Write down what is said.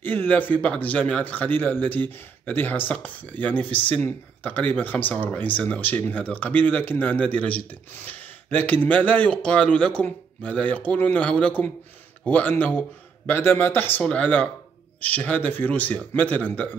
إلا في بعض الجامعات القليلة التي لديها سقف يعني في السن تقريبا 45 سنة أو شيء من هذا القبيل، ولكنها نادرة جدا. لكن ما لا يقال لكم، ما لا يقولونه لكم، هو أنه بعدما تحصل على الشهادة في روسيا مثلا.